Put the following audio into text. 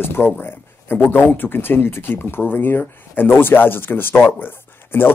Program. And we're going to continue to keep improving here. And those guys it's going to start with. And they'll